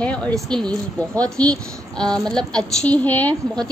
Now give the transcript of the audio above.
है और इसकी लीव्स बहुत ही मतलब अच्छी हैं, बहुत।